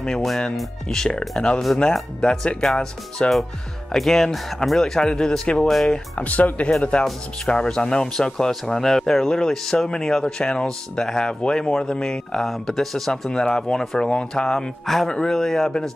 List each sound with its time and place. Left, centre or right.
0.0 s speech: centre
6.1 s speech: left; by 15.9 s centre